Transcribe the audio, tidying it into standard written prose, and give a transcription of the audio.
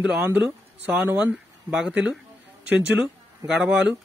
ఇందులో ఆంధ్రులు, సానువంద్, భగతిలు, చెంచులు, గడబాలు,